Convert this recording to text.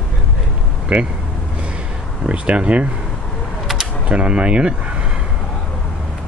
Okay, reach down here, turn on my unit.